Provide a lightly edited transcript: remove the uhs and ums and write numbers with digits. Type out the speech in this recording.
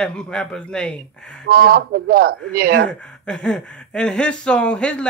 rapper's name. Oh, I forgot. Yeah. And his song, his